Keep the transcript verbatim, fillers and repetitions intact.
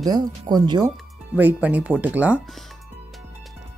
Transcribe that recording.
கொஞ்சம் வெயிட் பண்ணி போட்டுக்கலாம்.